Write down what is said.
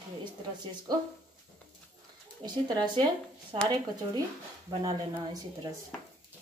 इस तरह से इसको इसी तरह से सारे कचौड़ी बना लेना है इसी तरह से।